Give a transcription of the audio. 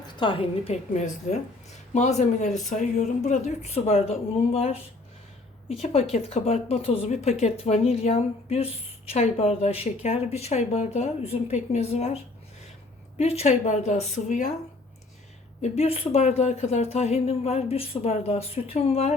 Tahinli pekmezli. Malzemeleri sayıyorum. Burada 3 su bardağı unum var. 2 paket kabartma tozu, 1 paket vanilyam, 1 çay bardağı şeker, 1 çay bardağı üzüm pekmezi var. 1 çay bardağı sıvı yağ ve 1 su bardağı kadar tahinim var, 1 su bardağı sütüm var.